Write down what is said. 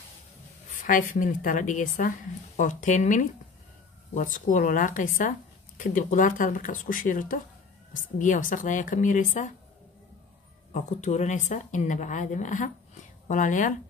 5 minute la dhigaysaa oo 10 minute waad isku walwalaaqaysaa. Kadib qudaartaada markaad isku shiirato, biyaha wasaqda ayaa ka miiraysaa, waa ku tuuranaysaa. Inaba caadi ma aha, walaalayaal.